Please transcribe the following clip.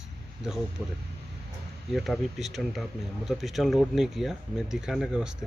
देखो ऊपर है, ये टापी पिस्टन टॉप में है, मतलब पिस्टन लोड नहीं किया, मैं दिखाने के वास्ते।